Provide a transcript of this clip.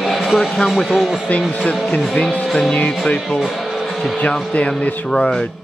It's got to come with all the things that convince the new people to jump down this road.